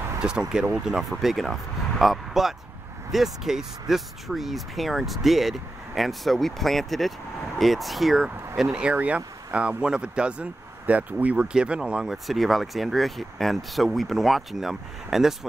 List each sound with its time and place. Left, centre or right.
0.2 s speech: centre
1.1 s speech: centre
8.9 s speech: right
12.3 s speech: centre